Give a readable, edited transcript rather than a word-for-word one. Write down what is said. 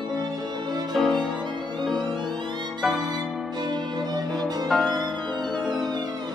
(no speech)